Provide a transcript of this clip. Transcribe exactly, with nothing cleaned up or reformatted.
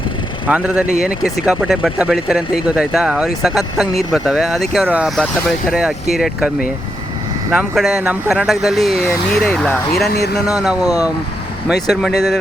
ಆಂಧ್ರದಲ್ಲಿ ಏನಕ್ಕೆ ಸಿಕ್ಕಾಪಟ್ಟೆ ಭತ್ತ ಬೆಳೀತಾರೆ ಅಂತ ಈಗ ಗೊತ್ತಾಯ್ತಾ? ಅವ್ರಿಗೆ ಸಖತ್ತಾಗಿ ನೀರು ಬರ್ತವೆ, ಅದಕ್ಕೆ ಅವರು ಭತ್ತ ಬೆಳೀತಾರೆ, ಅಕ್ಕಿ ರೇಟ್ ಕಮ್ಮಿ. ನಮ್ಮ ಕಡೆ, ನಮ್ಮ ಕರ್ನಾಟಕದಲ್ಲಿ ನೀರೇ ಇಲ್ಲ. ಇರೋ ನೀರನ್ನು ನಾವು ಮೈಸೂರು, ಮಂಡ್ಯದಲ್ಲಿ.